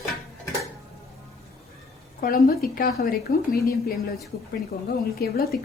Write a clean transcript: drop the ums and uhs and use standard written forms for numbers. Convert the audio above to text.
குழம்பு திக்காக வரைக்கும் மீடியம் ஃப்ளேமில் வச்சு குக் பண்ணிக்கோங்க. உங்களுக்கு எவ்வளோ திக்